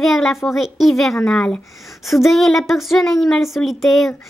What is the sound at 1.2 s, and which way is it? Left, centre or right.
Speech, centre.